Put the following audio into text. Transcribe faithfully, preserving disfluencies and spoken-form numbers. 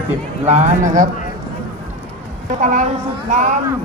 สิบล้านนะครับ ตะไลสิบล้าน